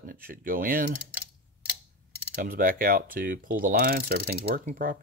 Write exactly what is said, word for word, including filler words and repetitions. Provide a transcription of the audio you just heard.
And it should go in, comes back out to pull the line so everything's working properly.